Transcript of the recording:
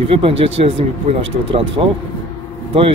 I wy będziecie z nimi płynąć tą tratwą do